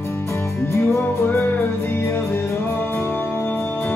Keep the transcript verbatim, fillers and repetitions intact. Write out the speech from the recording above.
You are worthy of it all.